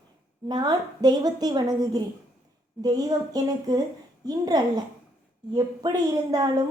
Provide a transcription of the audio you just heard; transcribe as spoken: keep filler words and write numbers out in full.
நான் தெய்வத்தை வணங்குகிறேன். தெய்வம் எனக்கு இன்று அல்ல, எப்படி இருந்தாலும்.